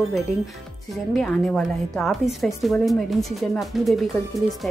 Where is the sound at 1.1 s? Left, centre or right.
Centre.